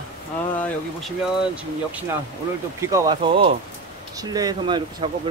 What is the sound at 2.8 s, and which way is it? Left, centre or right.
Speech, centre.